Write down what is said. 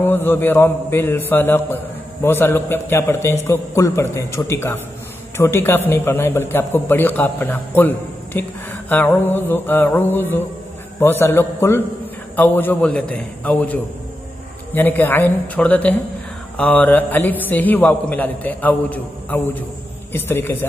अऊज़ु बिरब्बिल फलक। बहुत सारे लोग क्या पढ़ते हैं इसको? कुल पढ़ते हैं, छोटी काफ। छोटी काफ नहीं पढ़ना है, बल्कि आपको बड़ी काफ पढ़ना है, कुल, ठीक। अऊज़ु अऊज़ु। बहुत सारे लोग कुल अऊज़ु बोल देते हैं, अऊज़ु यानी कि आइन छोड़ देते हैं और अलिफ से ही वाव को मिला देते हैं, अऊज़ु अऊज़ु, इस तरीके से।